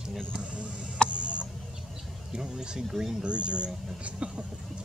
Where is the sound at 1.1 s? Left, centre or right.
Right.